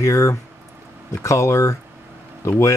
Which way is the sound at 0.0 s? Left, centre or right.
Left.